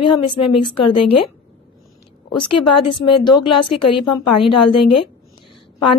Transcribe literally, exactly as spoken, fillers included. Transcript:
भी हम इसमें मिक्स कर देंगे। उसके बाद इसमें दो ग्लास के करीब हम पानी डाल देंगे। पानी।